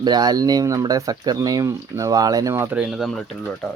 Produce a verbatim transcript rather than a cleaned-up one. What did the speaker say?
ബ്രാലിനെയും നമ്മുടെ സക്കറിനെയും വാളേനെയും മാത്രമേ ഇതിനകത്ത് നമ്മൾ ഇട്ടുള്ളൂ കേട്ടോ.